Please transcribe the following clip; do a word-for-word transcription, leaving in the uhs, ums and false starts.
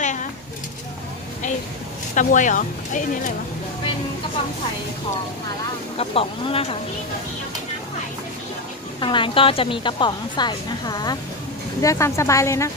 อะไรคะ ไอตะบวยเหรอไอ้อันนี้อะไรวะ เป็นกระป๋องใส่ของมาล่า กระป๋องนะคะ ทางร้านก็จะมีกระป๋องใส่นะคะ เลือกตามสบายเลยนะคะ